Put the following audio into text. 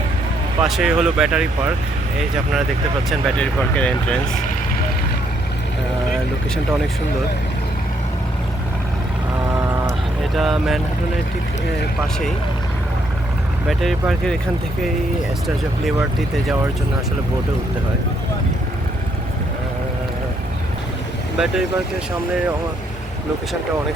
পাশেই হলো battery park. এই যে আপনারা দেখতে পাচ্ছেন ব্যাটারি পার্কের এন্ট্রেন্স। লোকেশনটা অনেক সুন্দর। এটা ম্যানহাটনের ঠিক পাশেই। ব্যাটারি পার্কের এখান থেকেই স্ট্যাচু অফ লিবার্টিতে যাওয়ার জন্য আসলে বোটে উঠতে হয়। ব্যাটারি পার্কের সামনে লোকেশনটা অনেক।